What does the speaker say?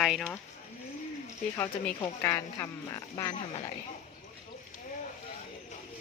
เนาะ ที่เขาจะมีโครงการทำบ้านทำอะไร